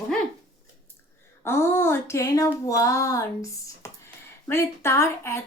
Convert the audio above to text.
হ্যাঁ, ও ten of wands, মানে তার।